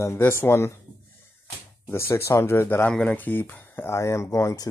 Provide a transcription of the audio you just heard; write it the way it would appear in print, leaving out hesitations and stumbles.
And this one, the 600 that I'm going to keep, I am going to